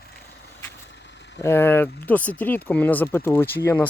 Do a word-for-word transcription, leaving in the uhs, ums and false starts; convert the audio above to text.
Е, досить рідко мене запитували, чи є на